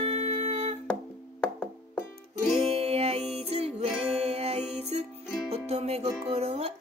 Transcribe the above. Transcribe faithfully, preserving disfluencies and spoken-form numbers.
Where is, where is 乙女心は。